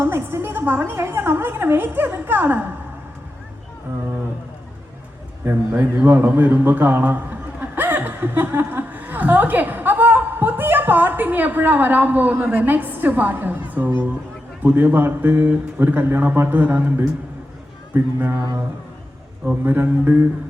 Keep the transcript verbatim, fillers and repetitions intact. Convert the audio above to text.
ഒന്ന് എക്സ്റ്റെൻഡ് ചെയ്ത് പറഞ്ഞു കഴിഞ്ഞാൽ നമ്മളിങ്ങനെ വെയിറ്റ് ചെയ്ത് നിൽക്കാണ്. ആഹ് എന്താ, ഇനി പടം വരുമ്പോ കാണാം. ഓക്കെ, അപ്പോ പുതിയ പാട്ട് ഇനി എപ്പോഴാ വരാൻ പോകുന്നത്, നെക്സ്റ്റ് പാട്ട്? സോ പുതിയ പാട്ട്, ഒരു കല്യാണ പാട്ട് വരാനുണ്ട്. പിന്നെ ഒന്ന് രണ്ട്.